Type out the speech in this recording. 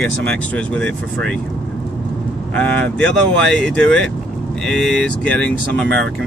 Get some extras with it for free. The other way to do it is getting some American